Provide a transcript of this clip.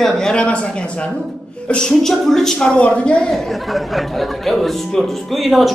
Ham yaramas ekansan-u. Shuncha pulni chiqarib yubording-a. Talat aka, o'zingiz ko'rdingiz-ku, iloji.